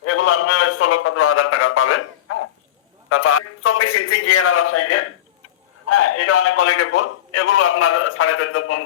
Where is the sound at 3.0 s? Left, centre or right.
Left.